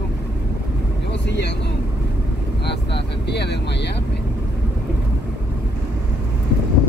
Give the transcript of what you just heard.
Yo sí, ya no. Hasta sentía desmayarme.